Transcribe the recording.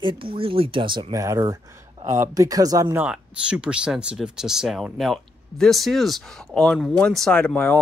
It really doesn't matter because I'm not super sensitive to sound. Now, this is on one side of my